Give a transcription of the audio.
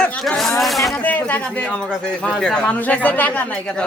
টাকা দে, টাকা দে। আমার কাছে মানুষের টাকা নাই।